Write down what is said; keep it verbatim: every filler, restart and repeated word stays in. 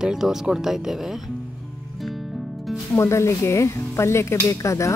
ಅಂತೇಳಿ ತೋರಿಸ್ಕೊಡ್ತಾ ಇದ್ದೇವೆ. ಮೊದಲಿಗೆ ಪಲ್ಯಕ್ಕೆ ಬೇಕಾದ.